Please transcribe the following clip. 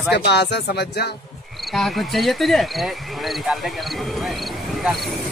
उसके पास है, समझ जा। क्या कुछ चाहिए तुझे? थोड़े निकाल दे, गरम निकाल।